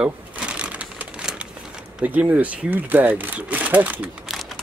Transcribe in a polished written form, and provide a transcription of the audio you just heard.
They gave me this huge bag. It's hefty.